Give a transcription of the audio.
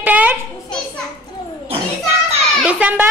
December.